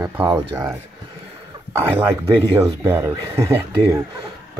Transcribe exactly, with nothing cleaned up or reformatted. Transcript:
I apologize. I like videos better. I do.